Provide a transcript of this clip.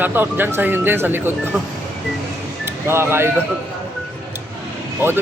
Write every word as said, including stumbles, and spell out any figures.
Shoutout dyan sa hindi, sa likod ko. Mga kaiba. O,